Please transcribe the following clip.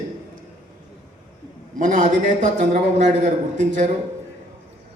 మన అధినేత చంద్రబాబు నాయుడు గారు గుర్తించారు.